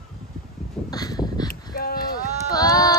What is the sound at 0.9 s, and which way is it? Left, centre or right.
Crow, centre.